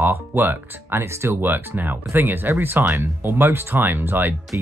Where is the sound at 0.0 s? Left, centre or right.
Right.